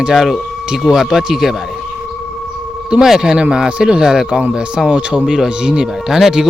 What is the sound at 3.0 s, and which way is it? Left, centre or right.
A man's voice, centre.